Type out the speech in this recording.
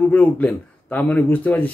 উপরে উঠলেন, তার মানে বুঝতে পারছি।